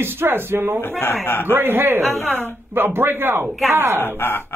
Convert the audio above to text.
Stress, you know. Right. Gray hair. Uh-huh. A breakout. Hives.